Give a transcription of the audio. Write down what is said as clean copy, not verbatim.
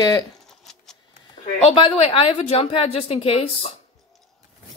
It. Okay. Oh, by the way, I have a jump pad just in case.